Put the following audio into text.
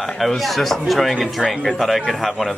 I was just enjoying a drink. I thought I could have one of